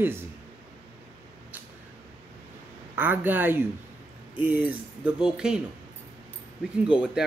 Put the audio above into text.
Is he? Aggayu is the volcano. We can go with that.